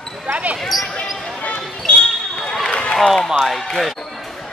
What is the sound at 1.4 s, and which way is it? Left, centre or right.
Basketball bounce, left.